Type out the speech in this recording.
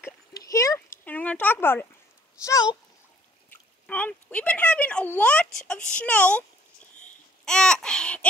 Here, and I'm going to talk about it. So, we've been having a lot of snow.